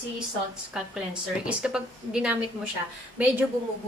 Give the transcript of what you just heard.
Sea Salt Scalp Cleanser is kapag ginamit mo siya, medyo bumubu